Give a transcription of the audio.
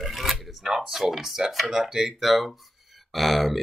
It is not solely set for that date, though.